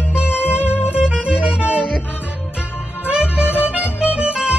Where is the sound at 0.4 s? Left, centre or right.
Left.